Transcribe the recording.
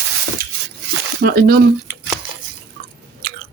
Inom.